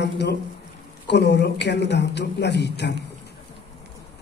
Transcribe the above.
Coloro che hanno dato la vita.